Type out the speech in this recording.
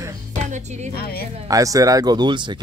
Ha de ser algo dulce.